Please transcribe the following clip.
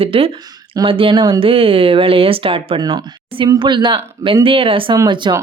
மத்தியானம் வந்து வேலையை ஸ்டார்ட் பண்ணோம். சிம்பிள் தான். வெந்தய ரசம் வச்சோம்.